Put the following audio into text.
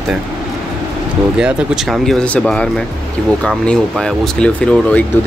हैं। तो गया था कुछ काम की वजह से बाहर में, कि वो काम नहीं हो पाया, वो उसके लिए फिर और एक दो।